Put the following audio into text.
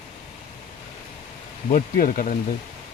വെട്ടിയെടുക്കട്ടെ. ഇത്.